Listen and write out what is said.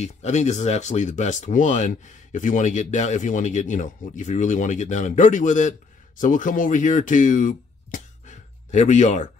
I think this is actually the best one if you want to get down, if you want to get, you know, if you really want to get down and dirty with it. So we'll come over here to, here we are.